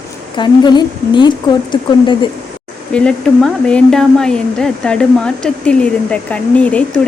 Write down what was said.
கண்களில் நீர் கோர்த்து கொண்டது. விழட்டுமா வேண்டாமா என்ற தடுமாற்றத்தில் இருந்த கண்ணீரை.